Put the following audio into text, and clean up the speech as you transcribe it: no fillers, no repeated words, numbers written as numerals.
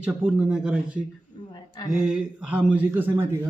इच्छा पूर्ण नाही करायची. बरं, हे हा म्हणजे कसं आहे माहिती आहे का?